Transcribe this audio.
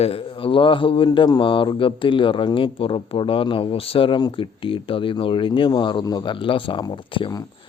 അള്ളാഹുവിന്റെ മാർഗത്തിൽ ഇറങ്ങി പുറപ്പെടാൻ അവസരം കിട്ടിയിട്ട് അതിൽ നിന്ന് ഒഴിഞ്ഞു മാറുന്നതല്ല സാമർഥ്യം.